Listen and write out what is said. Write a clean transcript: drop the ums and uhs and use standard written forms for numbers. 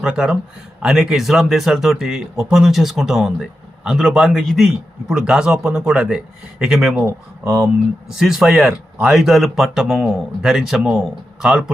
ప్రకారం అనేక ఇస్లాం దేశాలతోటి ఒప్పందం చేసుకుంటూ ఉంది. అందులో భాగంగా ఇది ఇప్పుడు గాజా ఒప్పందం కూడా అదే. ఇక మేము సీజ్ ఫైర్, ఆయుధాలు పట్టము, ధరించము, కాల్పులు.